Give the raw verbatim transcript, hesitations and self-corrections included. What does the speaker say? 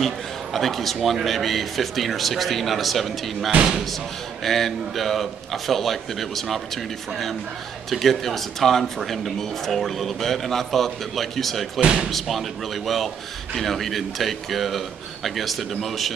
I think he's won maybe fifteen or sixteen out of seventeen matches, and uh, I felt like that it was an opportunity for him to get, it was a time for him to move forward a little bit, and I thought that, like you said, Clayton responded really well. You know, he didn't take, uh, I guess, the demotion.